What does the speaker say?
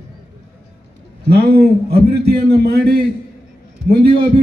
ನಾವು ಅಭಿವೃದ್ಧಿಯನ್ನು ಮಾಡಿ ಮುಂದೆಯೂ ಅಭಿವೃದ್ಧಿ.